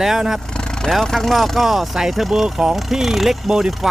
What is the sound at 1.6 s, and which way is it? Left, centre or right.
Speech, centre.